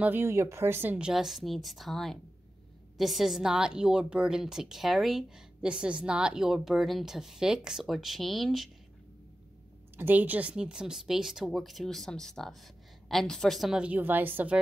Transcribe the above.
Of you, your person just needs time. This is not your burden to carry. This is not your burden to fix or change. They just need some space to work through some stuff. And for some of you, vice versa.